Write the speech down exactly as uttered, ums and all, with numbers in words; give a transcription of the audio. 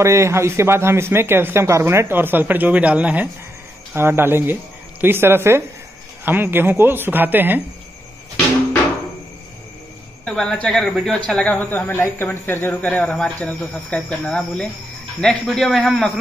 और ये इसके बाद हम इसमें कैल्शियम कार्बोनेट और सल्फेट जो भी डालना है डालेंगे। तो इस तरह से हम गेहूं को सुखाते हैं। उबालना चाहिए। अगर वीडियो अच्छा लगा हो तो हमें like comment share जरूर करें और हमारे चैनल को सब्सक्राइब करना ना भूलें। नेक्स्ट वीडियो में हम मशरूम।